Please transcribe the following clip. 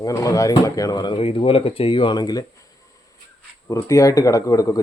അങ്ങനെയുള്ള കാര്യങ്ങളൊക്കെയാണ് പറയുന്നത്. അപ്പോൾ ഇതുപോലൊക്കെ ചെയ്യുവാണെങ്കിൽ വൃത്തിയായിട്ട് കിടക്കുകയൊക്കെ.